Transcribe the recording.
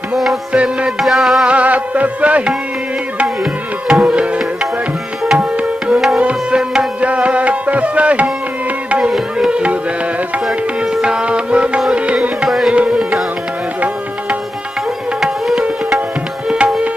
मोसे न जात सही निठुर सखी, मोसे न जात सही निठुर सखी, श्याम मोरी बैया।